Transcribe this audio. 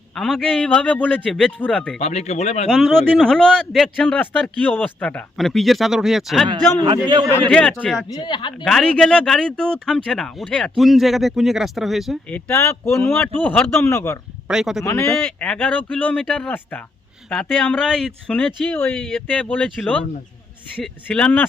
আমাকে এইভাবে বলেছে বেজপুরাতে। পাবলিককে বলে মানে 15 দিন হলো, দেখছেন রাস্তার কি অবস্থাটা। মানে পিচের চাদর উঠে যাচ্ছে। একদম উঠে যাচ্ছে, গাড়ি গেলে গাড়ি তো থামছে না, উঠে যাচ্ছে। কোন জায়গা থেকে কোন জায়গায় রাস্তাটা হয়েছে? এটা কনুয়া টু হরদমনগর। প্রায় কত মানে কিলোমিটার? 11 কিলোমিটার রাস্তা। তাতে আমরা শুনেছি ওই এতে বলেছিল শিলান্যাস।